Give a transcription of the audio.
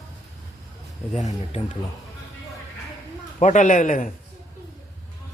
ఇదేనండి temple. Photo లేదు లేదు.